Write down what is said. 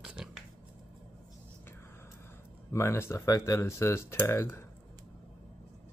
Minus the fact that it says tag.